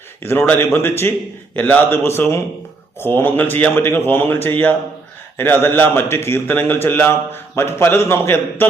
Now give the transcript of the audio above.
ഇതിനോടനുബന്ധിച്ച് എല്ലാ ദിവസവും ഹോമങ്ങൾ ചെയ്യാൻ പറ്റുമെങ്കിൽ ഹോമങ്ങൾ ചെയ്യുക. ഇനി അതല്ല മറ്റ് കീർത്തനങ്ങൾ ചൊല്ലാം, മറ്റ് പലതും നമുക്ക് എത്ര.